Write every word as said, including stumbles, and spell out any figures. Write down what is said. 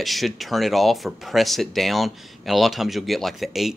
It should turn it off or press it down, and a lot of times you'll get like the eight.